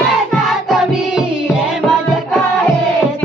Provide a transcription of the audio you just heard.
સાતમી એમ જ કહે.